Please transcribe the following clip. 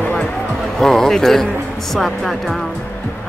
Life. Oh, okay. They didn't slap that down.